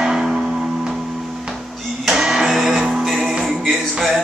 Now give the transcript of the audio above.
The only thing is when.